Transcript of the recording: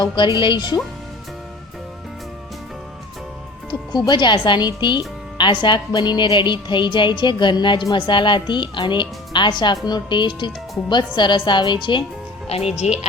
કરી લઈશું. તો ખૂબ જ આસાનીથી આ શાક બનીને રેડી થઈ જાય છે ઘરના જ મસાલાથી અને આ શાકનો ટેસ્ટ ખૂબ જ સરસ આવે છે. અને જે